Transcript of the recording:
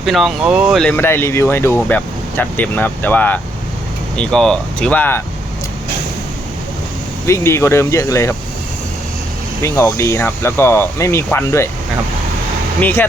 พี่น้องโอ้ยเลยไม่ได้รีวิวให้ดูแบบชัดเต็มนะครับ แต่ว่า นี่ก็ถือว่า วิ่งดีกว่าเดิมเยอะเลยครับ วิ่งออกดีนะครับ แล้วก็ไม่มีควันด้วยนะครับ มีแค่